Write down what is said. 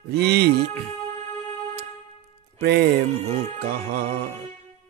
री। प्रेम कहाँ।